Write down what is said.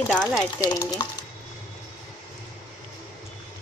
दाल add करेंगे।